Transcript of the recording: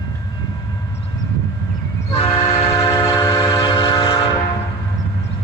(no speech)